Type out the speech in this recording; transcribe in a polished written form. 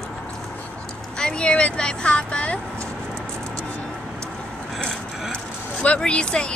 I'm here with my papa. What were you saying?